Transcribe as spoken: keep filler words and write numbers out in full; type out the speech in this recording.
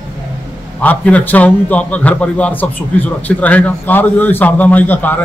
आपकी रक्षा होगी तो आपका घर परिवार सब सुखी सुरक्षित रहेगा। कार्य जो है शारदा माई का कार्य।